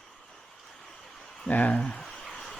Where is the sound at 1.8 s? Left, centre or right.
Left.